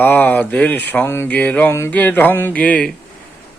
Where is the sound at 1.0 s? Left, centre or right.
Left.